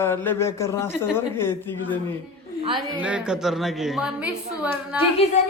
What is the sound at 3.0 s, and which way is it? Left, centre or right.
A woman's voice, centre.